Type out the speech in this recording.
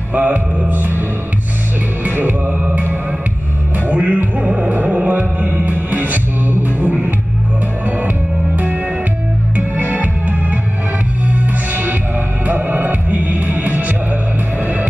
말없이 스쳐와 울고만 있을까. 지난 날 이 자리에.